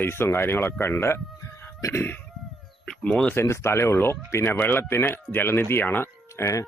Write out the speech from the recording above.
സൈസും കാര്യങ്ങളൊക്കെ ഉണ്ട്. 3 സെൻറ്റ് സ്ഥലമേ ഉള്ളൂ. പിന്നെ വെള്ളത്തിന് ജലനിധിയാണ്.